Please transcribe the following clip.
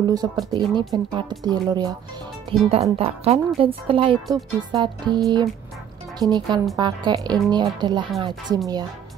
Dulu seperti ini ben padet ya lur ya. Dientek-entekkan dan setelah itu bisa di ginikan pakai ini adalah ngajim ya.